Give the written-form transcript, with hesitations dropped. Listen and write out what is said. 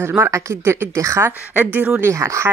المرأة كي دير ادخار ديروا ليها.